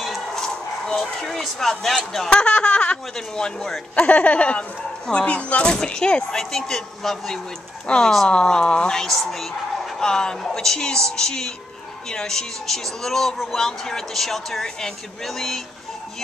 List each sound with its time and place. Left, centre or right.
0.0 s speech: centre
2.3 s speech: left
3.9 s speech: left
5.7 s speech: centre
7.8 s speech: centre